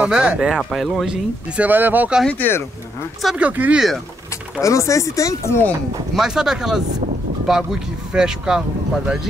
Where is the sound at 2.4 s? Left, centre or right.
Left.